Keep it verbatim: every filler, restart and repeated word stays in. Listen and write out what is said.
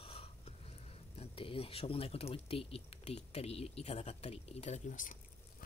なんてね、しょうもないことも言って、言っていったり、いかなかったり、いただきます。